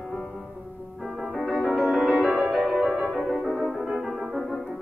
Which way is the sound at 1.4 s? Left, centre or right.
Centre.